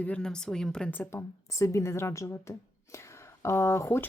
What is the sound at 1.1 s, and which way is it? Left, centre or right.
Speech, left.